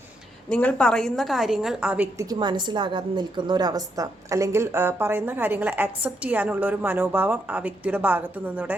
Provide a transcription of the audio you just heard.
നിങ്ങൾ പറയുന്ന കാര്യങ്ങൾ ആ വ്യക്തിക്ക് മനസ്സിലാകാതെ നിൽക്കുന്ന ഒരവസ്ഥ, അല്ലെങ്കിൽ പറയുന്ന കാര്യങ്ങളെ അക്സെപ്റ്റ് ചെയ്യാനുള്ള ഒരു മനോഭാവം ആ വ്യക്തിയുടെ ഭാഗത്ത് നിന്നിവിടെ.